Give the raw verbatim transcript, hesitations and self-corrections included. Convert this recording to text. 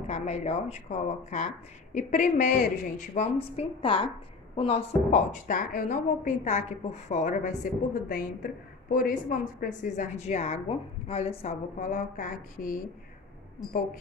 Ficar melhor de colocar. E primeiro, gente, vamos pintar o nosso pote, tá? Eu não vou pintar aqui por fora, vai ser por dentro. Por isso, vamos precisar de água. Olha só, vou colocar aqui um pouquinho.